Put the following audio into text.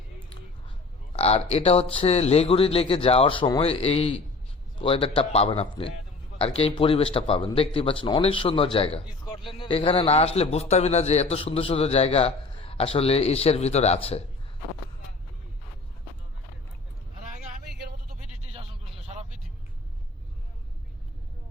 আর এটা হচ্ছে লেগুরি লেকে যাওয়ার সময় এই ওয়েদারটা পাবেন আপনি, আর কি এই পরিবেশটা পাবেন। দেখতেই পাচ্ছেন অনেক সুন্দর জায়গা। এখানে না আসলে বুঝতামই না যে এত সুন্দর সুন্দর জায়গা আসলে এশিয়ার ভিতরে আছে। আগে আমেরিকার মতো তো ব্রিটিশ শাসন করেছিল সারা পৃথিবী।